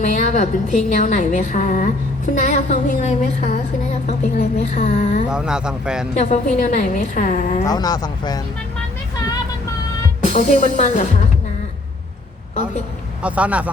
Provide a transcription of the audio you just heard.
ไหมอะแบบเป็นเพลงแนวไหนไหมคะ คุณน้าอยากฟังเพลงอะไรไหมคะ คุณน้าอยากฟังเพลงอะไรไหมคะ สาวนาสั่งแฟน อยากฟังเพลงแนวไหนไหมคะ สาวนาสั่งแฟน เอาเพลงมันๆเหรอคะคุณน้า เอาเพลง เอาสาวนาสั่ง